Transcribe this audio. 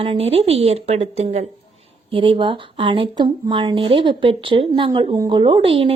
நிறைவு ஏற்படுத்துங்கள். இறைவா, அனைத்தும் மன நிறைவு பெற்று நாங்கள் உங்களோடு இணை.